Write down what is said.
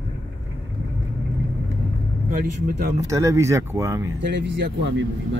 Paliśmy tam. Telewizja kłamie. Telewizja kłamie, mówi.